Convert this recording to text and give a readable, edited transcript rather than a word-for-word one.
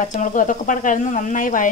പച്ചമുളകും അതൊക്കെ പാടെ കിടന്ന് നന്നായി.